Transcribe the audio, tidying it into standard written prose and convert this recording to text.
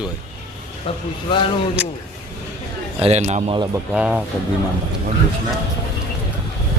હોય. પણ પૂછવાનું હતું. અરે ના મળે બકા, કદી ના મળે. મને પૂછના.